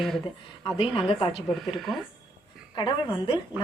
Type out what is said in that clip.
அப்படிங்கிறது அதையும் நாங்கள் காட்சிப்படுத்தியிருக்கோம். கடவுள் வந்து.